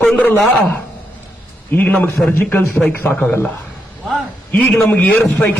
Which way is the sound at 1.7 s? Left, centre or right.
Left.